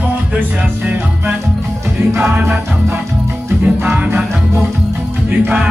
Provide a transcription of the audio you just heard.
Vont te chercher en vain.